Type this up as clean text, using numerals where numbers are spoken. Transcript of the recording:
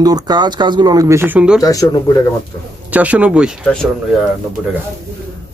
সুন্দর কাজগুলো অনেক বেশি সুন্দর। 490 টাকা মাত্র। 490। 490 টাকা।